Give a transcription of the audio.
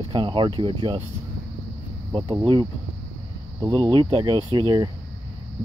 It's kind of hard to adjust, but the little loop that goes through there.